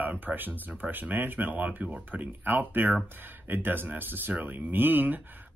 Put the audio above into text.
Impressions and impression management. A lot of people are putting out there. It doesn't necessarily mean